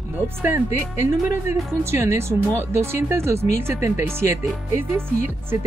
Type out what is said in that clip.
No obstante, el número de defunciones sumó 202.077, es decir,